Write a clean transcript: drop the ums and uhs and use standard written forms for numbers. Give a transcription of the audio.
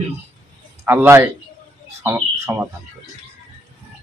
আল্লাহ সমাধান করে।